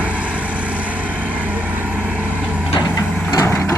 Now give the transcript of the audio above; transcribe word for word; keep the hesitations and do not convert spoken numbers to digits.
(no speech)